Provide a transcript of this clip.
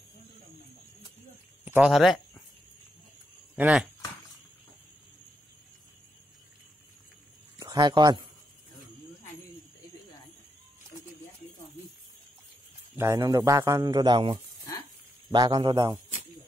To thật đấy. Đây này. Hai con. Đây nó được ba con rô đồng. Ba con rô đồng.